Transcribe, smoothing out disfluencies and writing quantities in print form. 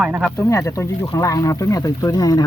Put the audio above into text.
อยนะครับ ตัวเมียจะตัวอยู่ข้างล่างนะครับ ตัวเมียตัวใหญ่นะครั